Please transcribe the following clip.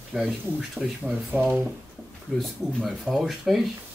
Gleich U' mal V plus U mal V'.